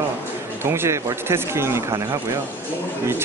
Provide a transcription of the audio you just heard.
동시에 멀티태스킹이 가능하고요. 이